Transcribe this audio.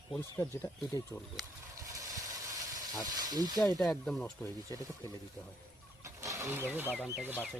পরিষ্কার যেটা, এটাই চলবে। আর এটা একদম নষ্ট হয়ে গেছে, এটাকে ফেলে দিতে হয়। এইভাবে বাদামটাকে বাছাই।